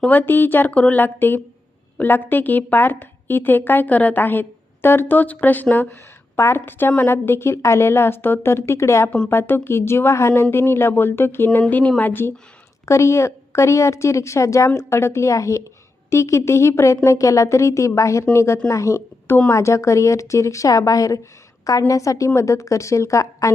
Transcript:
व ती विचार करू लागते की पार्थ इथे काय करत आहेत. तर तोच प्रश्न पार्थच्या मनात देखील आलेला असतो. तर तिकडे आपण पाहतो की जीवा हा नंदिनीला बोलतो की नंदिनी, माझी करिअरची रिक्षा जाम अडकली आहे. ती कितीही प्रयत्न केला तरी ती बाहेर निघत नाही. तू माझ्या करिअरची रिक्षा बाहेर काढण्यासाठी मदत करशील का? आणि